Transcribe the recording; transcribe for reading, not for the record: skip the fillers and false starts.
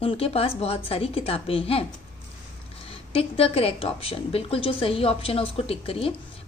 उनके पास बहुत सारी किताबें हैं। Tick the correct option, बिल्कुल जो सही ऑप्शन है उसको टिक करिए।